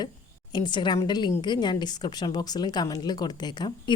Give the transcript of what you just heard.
ഇൻസ്റ്റഗ്രാമിന്റെ link ഞാൻ description ബോക്സിലും കമൻറ്റിലും കൊടുത്തേക്കാം.